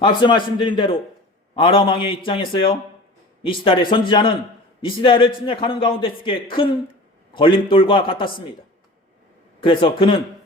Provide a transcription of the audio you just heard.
앞서 말씀드린 대로 아람 왕의 입장에서요, 이스라엘의 선지자는 이스라엘을 침략하는 가운데 주께 큰 걸림돌과 같았습니다. 그래서 그는